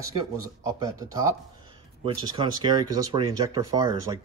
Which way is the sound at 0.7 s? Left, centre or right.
Centre.